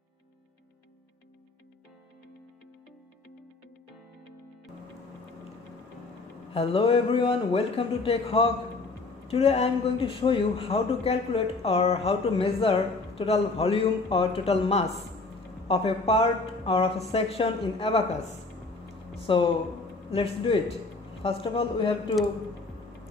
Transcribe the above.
Hello everyone, welcome to TechHawk. Today I am going to show you how to calculate or how to measure total volume or total mass of a part or of a section in Abaqus. So let's do it. First of all, we have to